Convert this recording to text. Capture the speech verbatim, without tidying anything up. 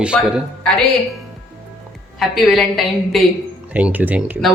Wish करेल. अरे, happy Valentine day. Thank you, thank you.